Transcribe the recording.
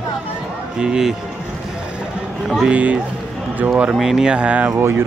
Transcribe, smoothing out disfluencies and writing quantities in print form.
कि अभी जो आर्मेनिया है वो।